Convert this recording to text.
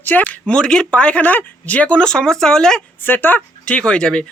মুরগির পায়খানার যে কোনো সমস্যা হলে সেটা ঠিক হয়ে যাবে।